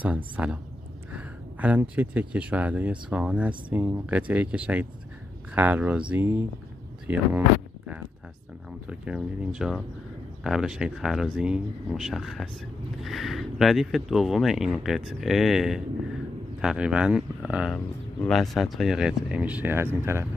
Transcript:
دوستان سلام. الان توی تکیه شهدای اصفهان هستیم، قطعه ای که شهید خرازی توی اون دفن هستن. همونطور که می‌بینید اینجا قبر شهید خرازی مشخصه. ردیف دوم این قطعه تقریبا وسط های قطعه می‌شه. از این طرف.